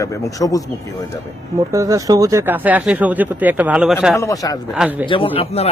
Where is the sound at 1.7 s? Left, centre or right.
Centre.